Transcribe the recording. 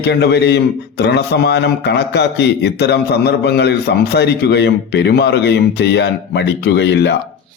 േണ്ടവരെയും തൃണസമാനം കണക്കാക്കി ഇത്തരം സന്ദർഭങ്ങളിൽ സംസാരിക്കുകയും പെരുമാറുകയും ചെയ്യാൻ മടിക്കുകയില്ല.